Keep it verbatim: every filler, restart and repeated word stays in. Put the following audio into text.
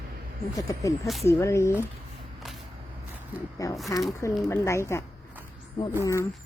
มันก็จะเป๋นพระสีวลีเจ้า ทางขึ้นบันไดก็งดงาม